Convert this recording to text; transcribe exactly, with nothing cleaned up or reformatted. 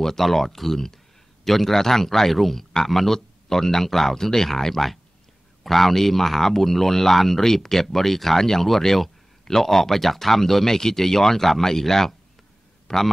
ตลอดคืน จนกระทั่งใกล้รุ่งอมนุษย์ตนดังกล่าวถึงได้หายไป คราวนี้มหาบุญลนลานรีบเก็บบริขารอย่างรวดเร็วแล้วออกไปจากถ้ำโดยไม่คิดจะย้อนกลับมาอีกแล้ว พระ